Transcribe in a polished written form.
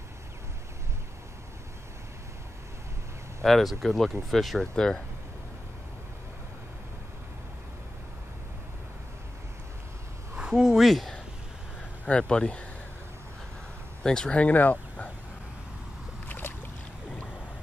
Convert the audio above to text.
That is a good looking fish right there. Whoo-wee. All right, buddy. Thanks for hanging out.